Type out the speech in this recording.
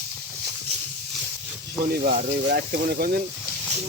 শনিবার, রবিবার, আজকে মনে করেন।